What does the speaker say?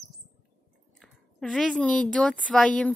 Жизнь идет своим